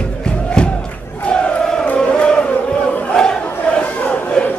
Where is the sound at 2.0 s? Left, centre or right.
Centre.